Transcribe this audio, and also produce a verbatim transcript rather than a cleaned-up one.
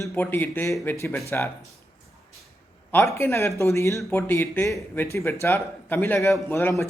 போட்டியிட்டு வெற்றி பெற்றார். ஆர்கே நகர் தொகுதியில் போட்டியிட்டு வெற்றி பெற்றார் தமிழக முதலமைச்சர்.